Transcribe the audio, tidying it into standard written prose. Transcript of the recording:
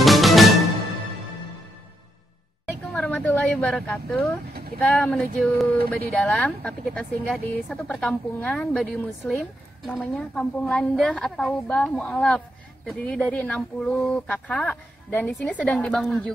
Assalamualaikum warahmatullahi wabarakatuh. Kita menuju Baduy Dalam, tapi kita singgah di satu perkampungan Baduy Muslim, namanya Kampung Landeh atau Bah Mualaf. Terdiri dari 60 kakak dan di sini sedang dibangun juga.